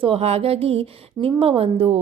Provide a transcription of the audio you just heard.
so ಹಾಗಾಗಿ ನಿಮ್ಮ ಒಂದು